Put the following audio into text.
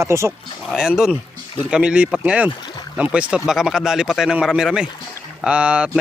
Katusok. Ayan dun. Doon kami lipat ngayon ng pwesto at baka makadali pa tayo ng marami-rami. At